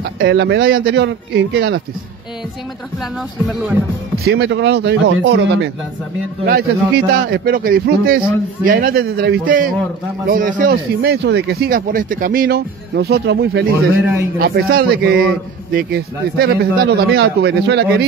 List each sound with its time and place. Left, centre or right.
0.0 s speech: right
3.0 s speech: centre
4.2 s a man's voice: right
13.9 s a man's voice: centre
14.4 s a man's voice: right